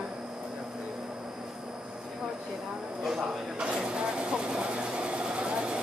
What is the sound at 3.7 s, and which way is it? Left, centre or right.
Vehicle, right.